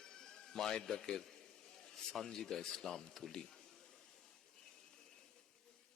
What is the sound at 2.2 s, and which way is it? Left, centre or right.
A man's voice, centre.